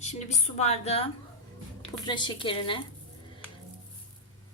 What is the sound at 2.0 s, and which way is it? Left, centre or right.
Speech, centre.